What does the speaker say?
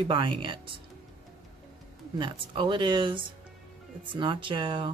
Buying it. And that's all it is. It's not gel.